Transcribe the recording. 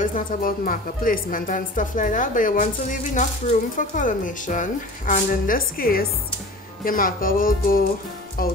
It's not about marker placement and stuff like that, but you want to leave enough room for collimation, and in this case, your marker will go out